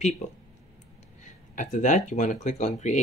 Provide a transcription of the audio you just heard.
People. After that, you want to click on Create.